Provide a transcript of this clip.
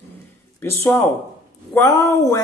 Pessoal, qual